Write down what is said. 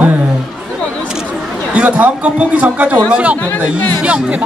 네. 이거 다음 거 뽑기 전까지 올라오시면 됩니다. 이희진 씨.